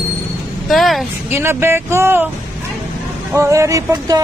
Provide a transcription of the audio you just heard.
Te, ginabe ko. O, eri pagka.